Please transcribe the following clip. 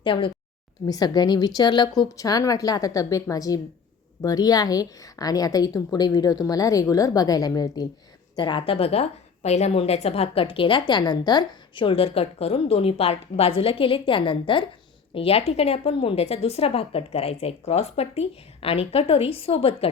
त्यामुळे तुम्ही सगळ्यांनी विचारलं, खूप छान वाटलं. आता तब्येत माझी बरी आहे आणि आता इथून पुढे व्हिडिओ तुम्हाला रेग्युलर बघायला मिळतील. तर आता बघा, पहिला मोंड्याचा भाग कट केला, त्यानंतर शोल्डर कट करून दोन्ही पार्ट बाजूला केले. त्यानंतर या ठिकाणी आपण मोंड्याचा दुसरा भाग कट करायचा आहे. क्रॉस पट्टी आणि कटोरी सोबत कट.